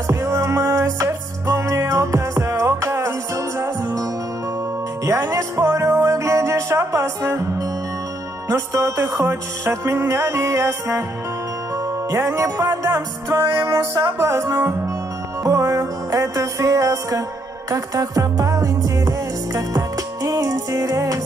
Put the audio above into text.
Разбила мое сердце, помни око за око и зуб за зуб. Я не спорю, выглядишь опасно, но что ты хочешь от меня, не ясно. Я не поддамся твоему соблазну. Бою, это фиаско. Как так пропал интерес, как так неинтересно.